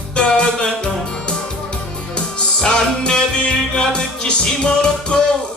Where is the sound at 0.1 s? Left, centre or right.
Left.